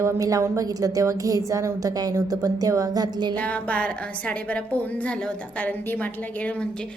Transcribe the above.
तेव्हा मी लावून बघितलं, तेव्हा घ्यायचा नव्हतं, काय नव्हतं, पण तेव्हा घातलेला 12, 12:30 पौन झाला होता, कारण डीमार्टला गेलं म्हणजे.